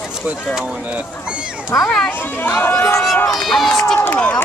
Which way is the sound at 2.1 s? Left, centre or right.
Left.